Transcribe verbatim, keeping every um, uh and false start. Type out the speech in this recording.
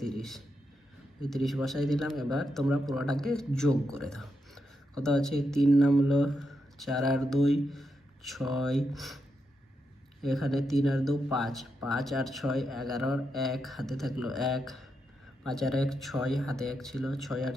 তিরিশ, তিরিশ বসাই দিলাম। এবার তোমরা পুরোটাকে যোগ করে দাও। কত আছে? তিন নামলো, চার আর দুই ছয়, এখানে তিন আর দু পাঁচ, পাঁচ আর ছয় এগারো, এক হাতে থাকলো এক, পাঁচ আর এক ছয়, হাতে এক ছিল, ছয় আর।